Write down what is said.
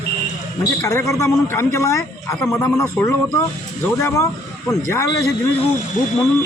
म्हणजे कार्यकर्ता म्हणून काम केलं आहे. आता मधामधा सोडलं होतं, जाऊ द्या बा. पण ज्या वेळेस हे दिनेश बूब म्हणून.